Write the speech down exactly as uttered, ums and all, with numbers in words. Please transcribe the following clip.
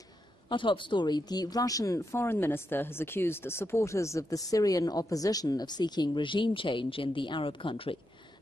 Our top story, the Russian foreign minister has accused supporters of the Syrian opposition of seeking regime change in the Arab country.